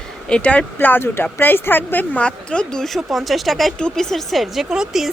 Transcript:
এটার প্লাজোটা প্রাইস থাকবে মাত্র 250 টাকায় 2 পিসের সেট, যে কোনো 3।